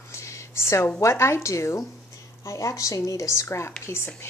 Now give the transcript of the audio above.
So what I do, I actually need a scrap piece of